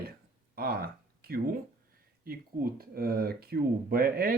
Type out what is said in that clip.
LAQ і кут QBL.